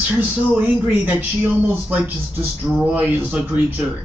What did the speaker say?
Her so angry that she almost like just destroys the creature.